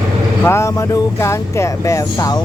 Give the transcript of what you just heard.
พามาดูการแกะแบบเสา